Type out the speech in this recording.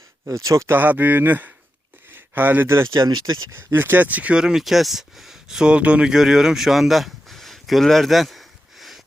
Çok daha büyüğünü hayal ederek gelmiştik. İlk kez çıkıyorum, ilk kez su olduğunu görüyorum. Şu anda göllerden.